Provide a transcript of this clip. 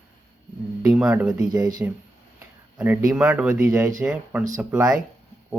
Demand વધી જાય છે અને ડિમાન્ડ વધી જાય છે પણ સપ્લાય.